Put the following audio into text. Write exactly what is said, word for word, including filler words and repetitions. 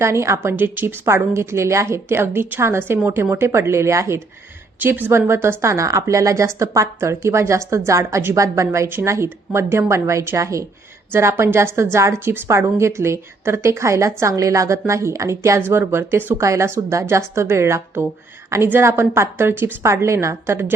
आणि आपण जे चिप्स पाडून घेतलेले आहेत ते अगदी छान असे मोठे मोठे पडलेले आहेत. चिप्स बनवत असताना आपल्याला जास्त पातळ किंवा जास्त जाड अजिबात बनवायचे नाहीत, मध्यम बनवायचे आहे. जर आपण जास्त जाड चिप्स पाडून घेतले तर ते खायला चांगले लागत नाही आणि त्याचबरोबर ते सुकायला सुद्धा जास्त वेळ लागतो. आणि जर आपण पातळ चिप्स पाडले ना तर.